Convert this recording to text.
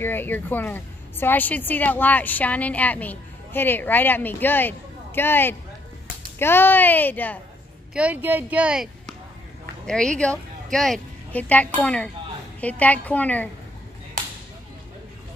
You're at your corner. So I should see that light shining at me. Hit it right at me. Good, good, good, good, good, good. There you go. Good. Hit that corner. Hit that corner.